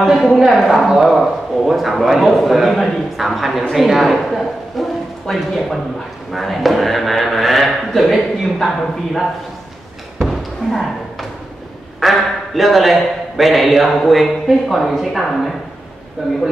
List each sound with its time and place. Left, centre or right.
0.3 s speech: centre
10.2 s a sound: centre
12.0 s speech: centre